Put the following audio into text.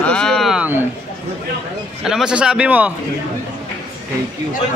Ang. Ano masasabi mo? Thank you.